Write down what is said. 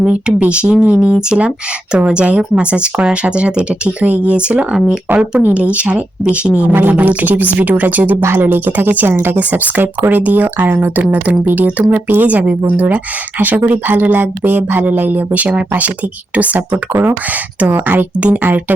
আমি একটু বেশিই নিয়ে নিয়েছিলাম। তো যাই হোক, মাসাজ করার সাথে সাথে এটা ঠিক হয়ে গিয়েছিল। আমি অল্প নিলেই সারে, বেশি নিয়ে নিলাম। আমার এই বিউটি টিপস ভিডিওটা যদি ভালো লেগে থাকে চ্যানেলটাকে সাবস্ক্রাইব করে দিও, আর নতুন নতুন ভিডিও তোমরা পেয়ে যাবে বন্ধুরা। আশা করি ভালো লাগবে। ভালো লাগলে অবশ্যই আমার পাশে থেকে একটু সাপোর্ট করো। তো আরেকদিন আরেকটা।